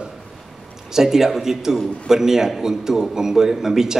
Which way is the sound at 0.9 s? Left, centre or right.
Centre.